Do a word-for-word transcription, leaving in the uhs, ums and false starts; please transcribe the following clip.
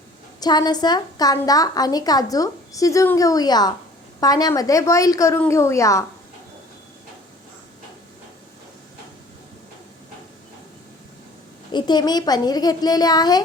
छान असं कांदा आणि काजू शिजवून घेऊया, पाण्यामध्ये बॉईल करून घेऊया. इथे मी पनीर घेतलेले आहे.